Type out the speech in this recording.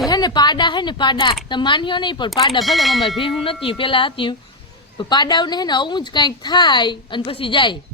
હે ને પાડા, હે ને પાડા, તમે માન્યો નહીં, પણ પાડા ભલે અમારે ભેહું નથી, પેલા હતી, પણ પાડાઓને હે ને આવું જ કંઈક થાય અને પછી જાય.